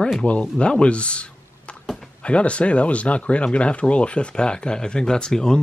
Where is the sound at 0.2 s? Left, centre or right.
Left.